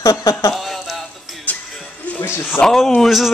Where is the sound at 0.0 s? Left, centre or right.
Left.